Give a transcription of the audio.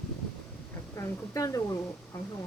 약간 극단적으로 방송을.